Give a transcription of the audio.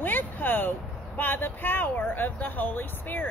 With hope by the power of the Holy Spirit.